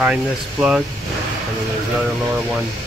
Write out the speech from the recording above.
Behind this plug, and then there's another lower one.